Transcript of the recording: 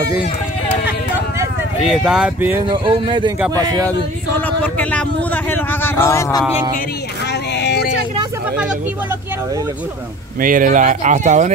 Aquí. Y estaba pidiendo un mes de incapacidad. Solo porque la muda se los agarró, él también quería. A ver. Muchas gracias, papá adoptivo, lo quiero mucho. Mire, hasta dónde.